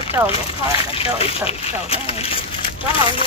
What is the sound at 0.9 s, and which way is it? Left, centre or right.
Speech, centre.